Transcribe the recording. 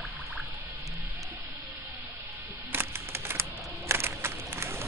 (no speech)